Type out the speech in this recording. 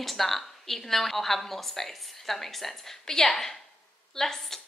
To that, even though I'll have more space, if that makes sense. But yeah, let's